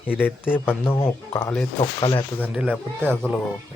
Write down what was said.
ఇదైతే పందెం ఒక కాలు ఎత్తే ఒక్క కాలు వేస్తుందండి, లేకపోతే అసలు.